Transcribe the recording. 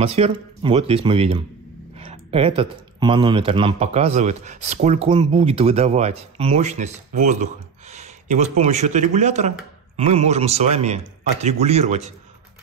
Атмосфер. Вот здесь мы видим. Этот манометр нам показывает, сколько он будет выдавать мощность воздуха. И вот с помощью этого регулятора мы можем с вами отрегулировать.